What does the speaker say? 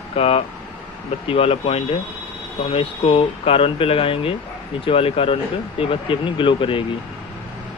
का बत्ती वाला पॉइंट है। तो हम इसको कार्बन पे लगाएंगे, नीचे वाले कार्बन पे, तो ये बत्ती अपनी ग्लो करेगी।